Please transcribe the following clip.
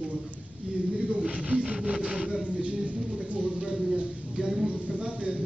І невідомо, чи дійсно було таке звернення, чи не було такого звернення, я не можу сказати.